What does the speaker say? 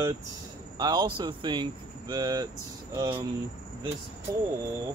I also think that this hole